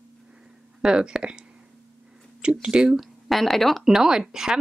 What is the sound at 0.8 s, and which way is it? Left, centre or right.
Speech, centre.